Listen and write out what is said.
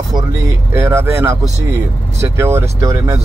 Forlì e Ravenna così, 7 ore, 7 ore e mezzo.